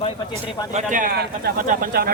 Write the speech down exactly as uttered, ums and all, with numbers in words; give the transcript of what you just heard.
પચીસ, ત્રીસ, પાંત્રીસ, ચાલીસ, પિસ્તાલીસ, પચાસ, પચાસ, પંચાવન.